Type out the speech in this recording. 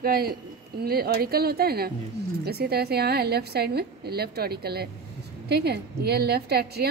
का ऑरिकल होता है ना, उसी तरह से यहाँ लेफ्ट साइड में लेफ्ट ऑरिकल है, ठीक है। ये लेफ्ट एट्रियम।